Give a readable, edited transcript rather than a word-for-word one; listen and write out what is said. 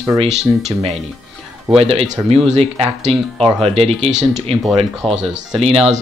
Inspiration to many. Whether it's her music, acting, or her dedication to important causes, Selena's